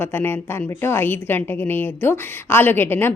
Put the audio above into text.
ತಾನೆ ಅಂತ ಅಂದ್ಬಿಟ್ಟು 5 ಗಂಟೆಗೆ ಎದ್ದು ಆಲೂಗೆಡ್ಡೆನ.